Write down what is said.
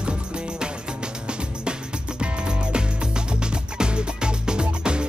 Kapni.